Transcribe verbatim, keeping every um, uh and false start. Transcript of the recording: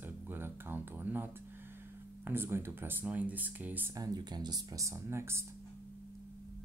A Google account or not. I'm just going to press no in this case, and you can just press on next.